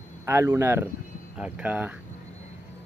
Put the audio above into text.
Alunar, acá.